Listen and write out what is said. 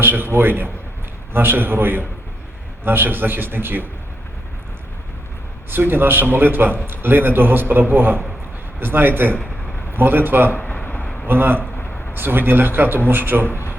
Наших воїнів, наших героїв, наших захисників. Сьогодні наша молитва лине до Господа Бога. Ви знаєте, молитва, вона сьогодні легка, тому що